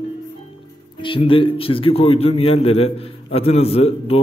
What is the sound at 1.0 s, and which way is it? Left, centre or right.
A man's voice, left.